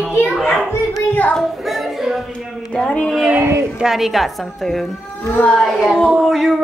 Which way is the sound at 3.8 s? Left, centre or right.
Centre.